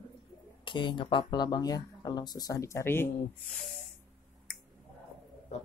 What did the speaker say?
Oke, nggak apa-apa lah Bang ya kalau susah dicari.